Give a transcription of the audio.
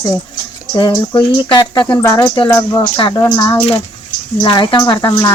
তে কই কার্ড তাকেন বারোইতে লাগবো, কার্ডও না হইলে লাগাইতাম পারতাম না।